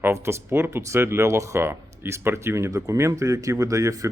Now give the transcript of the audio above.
Автоспорту це для лоха. І спортивні документи, які видає.